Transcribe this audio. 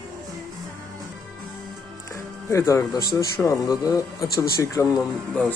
Evet arkadaşlar, şu anda da açılış ekranından.